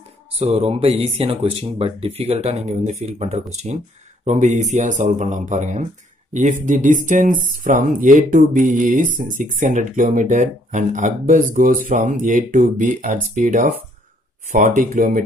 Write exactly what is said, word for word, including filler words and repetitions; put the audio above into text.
So ரொம்ப ஈஸியான question, but டிஃபிகல்ட்டாக நீங்கள் வந்து ஃபீல் பண்ணுற கொஸ்டின். ரொம்ப ஈஸியாக சால்வ் பண்ணலாம் பாருங்கள். If the distance from A to B is six hundred kilometer and Akbar goes from A to B at speed of forty kilometer.